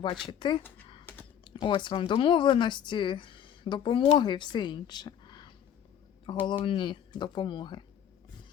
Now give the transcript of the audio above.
Бачити. Ось вам домовленості, допомоги і все інше. Головні допомоги.